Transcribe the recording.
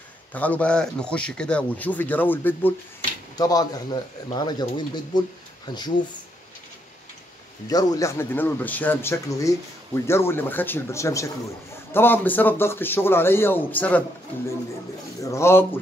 تعالوا بقى نخش كده ونشوف الجراوي البيتبول. طبعا إحنا معانا جروين بيتبول، هنشوف الجرو اللي إحنا ادينا له البرشام شكله إيه، والجرو اللي ما خدش البرشام شكله إيه. طبعا بسبب ضغط الشغل عليا وبسبب الإرهاق.